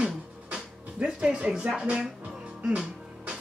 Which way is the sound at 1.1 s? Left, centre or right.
Right.